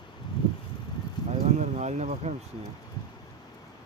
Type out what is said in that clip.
Hayvanların haline bakar mısın ya?